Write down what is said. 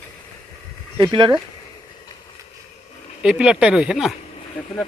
এই পিলারে, এই পিলারটাই রয়েছে না?